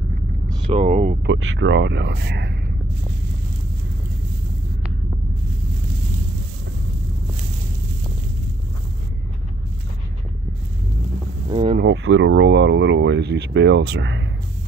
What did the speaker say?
So we'll put straw down here. And hopefully it'll roll out a little ways. These bales are